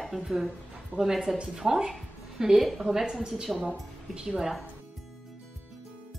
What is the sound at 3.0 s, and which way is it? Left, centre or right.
A woman's voice, right.